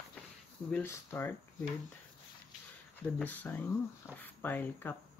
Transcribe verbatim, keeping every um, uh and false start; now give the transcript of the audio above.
We will start with the design of pile cap.